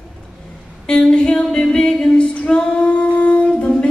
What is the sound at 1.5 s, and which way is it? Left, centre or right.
Female singing, centre.